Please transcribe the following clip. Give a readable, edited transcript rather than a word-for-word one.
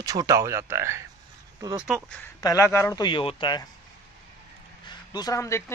छोटा हो जाता है। तो दोस्तों पहला कारण तो ये होता है। दूसरा हम देखते